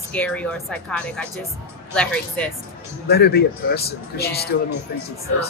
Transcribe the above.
Scary or psychotic. I just let her exist. Let her be a person, because she's still an authentic person.